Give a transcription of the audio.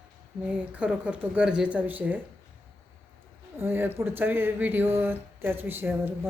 मी खरोखर तो गरजेचा विषय आहे. पुढचा व्हिडिओ त्याच विषयावर.